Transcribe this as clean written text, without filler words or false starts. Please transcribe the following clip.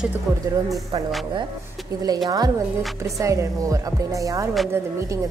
வருஷத்துக்கு ஒரு தடவை மீட் பண்ணுவாங்க. இதில் யார் வந்து ப்ரிசைடர் ஓவர் அப்படின்னா யார் வந்து அந்த மீட்டிங்கை